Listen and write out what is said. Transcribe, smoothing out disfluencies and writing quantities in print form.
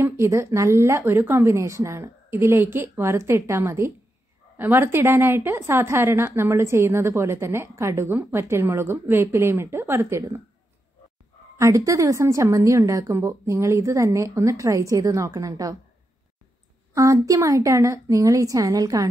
ഇത് നല്ല ഒരു കോമ്പിനേഷനാണ്. ഇതിലേക്ക് വറുത്തിട്ടാൽ മതി. വറുത്തിടാനായിട്ട് സാധാരണ നമ്മൾ ചെയ്യുന്നത് പോലെ തന്നെ കടുകും വറ്റൽമുളകും വേപ്പിലയും ഇട്ട് വറുത്തിടുന്നു. അടുത്ത ദിവസം ചമ്മന്തി ഉണ്ടാക്കുമ്പോൾ നിങ്ങൾ ഇത് തന്നെ ഒന്ന് ട്രൈ ചെയ്ത് നോക്കണം കേട്ടോ. ആദ്യമായിട്ടാണ് നിങ്ങൾ ഈ ചാനൽ കാണുന്നത്.